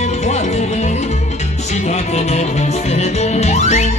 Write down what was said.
Nepoatele și toate nevestele.